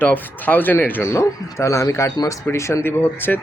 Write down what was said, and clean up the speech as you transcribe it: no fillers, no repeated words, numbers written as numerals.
Of 1000-এর জন্য, তাহলে আমি কাট মার্কস প্রেডিকশন দিব হচ্ছে।